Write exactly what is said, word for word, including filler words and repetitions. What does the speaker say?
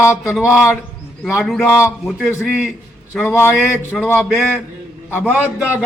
તનવાડ, લાડુડા, મોતેશ્રી, સણવા એક, સણવા બે, આ બધા.